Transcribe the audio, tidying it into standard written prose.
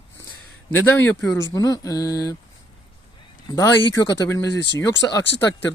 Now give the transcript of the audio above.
Neden yapıyoruz bunu? Daha iyi kök atabilmesi için. Yoksa aksi takdirde